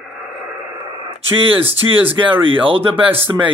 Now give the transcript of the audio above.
Cheers, cheers, Gary. All the best, mate.